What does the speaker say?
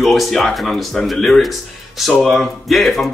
Obviously, I can understand the lyrics. So yeah, if I'm